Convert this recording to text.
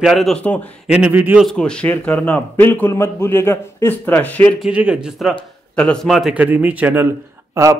प्यारे दोस्तों, इन वीडियोस को शेयर करना बिल्कुल मत भूलिएगा। इस तरह शेयर कीजिएगा जिस तरह तिलिस्मात कदीमी चैनल आप।